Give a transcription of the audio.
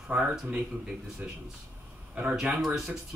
Prior to making big decisions. At our January 16th